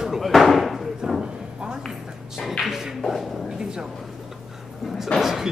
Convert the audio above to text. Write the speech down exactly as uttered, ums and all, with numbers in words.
マジで行ってきちゃうから。